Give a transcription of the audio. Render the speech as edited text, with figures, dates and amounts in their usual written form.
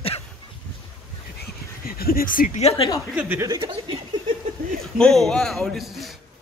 Setae लगा के दे दे खाली। Oh wow, this is.